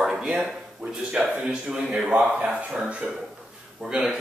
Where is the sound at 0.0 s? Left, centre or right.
Centre.